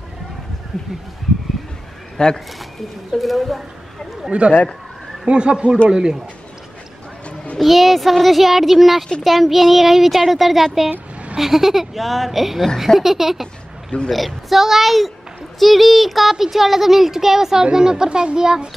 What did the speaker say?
फेंक। इधर। फेंक। वो सब फूल तोड़ लिया। ये Saurabh Joshi art gymnastic champion, ये कहीं भी चढ़ उतर जाते हैं। यार। सो गाइस, चिड़ी का पीछे वाला तो मिल चुका है, वो सौरभ ने ऊपर फेंक दिया।